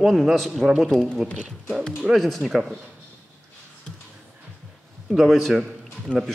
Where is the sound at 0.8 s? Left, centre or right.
Centre.